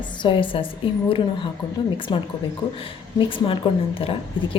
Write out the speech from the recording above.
Soya sauce ಈ ಮೂರೂ ಹಾಕ್ಕೊಂಡು ಮಿಕ್ಸ್ ಮಾಡ್ಕೋಬೇಕು. ಮಿಕ್ಸ್ ಮಾಡ್ಕೊಂಡ ನಂತರ ಇದಕ್ಕೆ.